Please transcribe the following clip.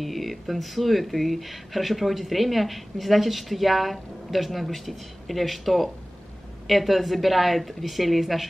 И танцует, и хорошо проводит время, не значит, что я должна грустить, или что это забирает веселье из наших.